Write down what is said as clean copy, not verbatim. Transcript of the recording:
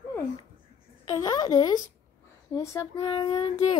And that is something I'm gonna do.